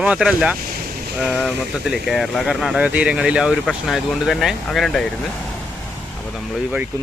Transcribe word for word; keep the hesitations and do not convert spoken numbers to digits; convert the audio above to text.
മാത്രമല്ല, മൊത്തത്തിൽ കേരള കർണാടക തീരങ്ങളിൽ ആ ഒരു പ്രശ്നമായതുകൊണ്ട് തന്നെ അങ്ങനെ ഉണ്ടായിരുന്നു. അപ്പോൾ നമ്മൾ ഈ വഴിക്കൊന്നും.